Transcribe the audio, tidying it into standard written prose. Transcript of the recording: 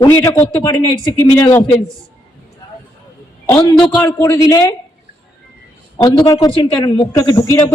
উনি এটা করতে পারেন না, it's a criminal offence. অন্ধকার করে দিলে, অন্ধকার করছেন কেন? মুখটাকে ঢুকিয়ে রাখবেন।